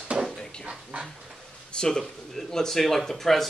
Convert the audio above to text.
Thank you. So let's say like the president.